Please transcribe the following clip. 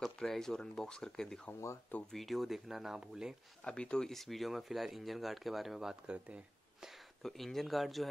Price और unbox करके दिखाऊंगा, तो वीडियो देखना ना भूलें। अभी तो इस वीडियो में फ़िलहाल इंजन गार्ड के बारे में बात करते हैं। तो इंजन गार्ड जो है।